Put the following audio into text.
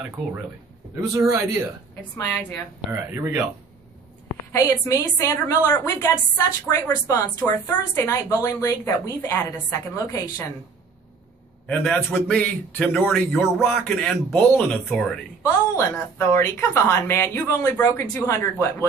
Kind of cool, really. It was her idea. It's my idea. All right, here we go. Hey, it's me, Sandra Miller. We've got such great response to our Thursday night bowling league that we've added a second location. And that's with me, Tim Doherty, your rockin' and bowling authority. Bowling authority? Come on, man. You've only broken 200, what,